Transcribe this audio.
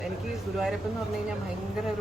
എനിക്ക് ഗുരുവായൂരപ്പൻ എന്ന് പറഞ്ഞു കഴിഞ്ഞാൽ ഭയങ്കര ഒരു